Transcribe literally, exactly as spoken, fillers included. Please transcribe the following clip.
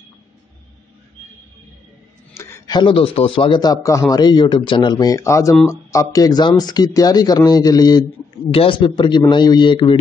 Hello दोस्तों, स्वागत है आपका हमारे यूट्यूब चैनल में। आज हम आपके एग्जाम्स की तैयारी करने के लिए गैस पेपर की बनाई हुई एक वीडियो।